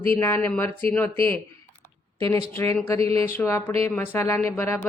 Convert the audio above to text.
પુદીના અને મરચીનો તેને સ્ટ્રેન કરી લેશું આપણે. મસાલાને બરાબર.